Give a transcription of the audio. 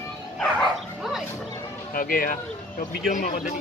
Okay ha. So, video mo ako dali.